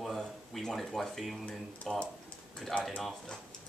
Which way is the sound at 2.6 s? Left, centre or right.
Centre.